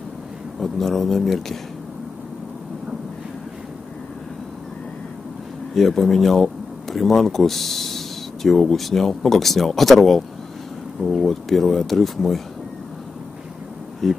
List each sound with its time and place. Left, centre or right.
0.6 s speech: centre
5.8 s speech: centre
11.0 s speech: centre
11.2 s speech: centre
14.0 s speech: centre